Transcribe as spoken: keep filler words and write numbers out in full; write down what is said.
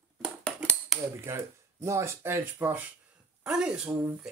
There we go. Nice edge brush. And it's all,